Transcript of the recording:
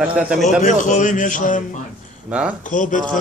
כל בית חולים יש להם. מה? כל בית חולים.